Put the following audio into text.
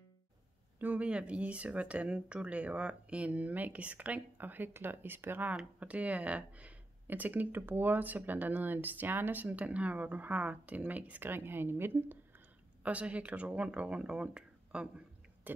Nu vil jeg vise, hvordan du laver en magisk ring og hækler i spiral, og det er en teknik, du bruger til blandt andet en stjerne som den her, hvor du har din magiske ring herinde i midten, og så hækler du rundt og rundt og rundt om den.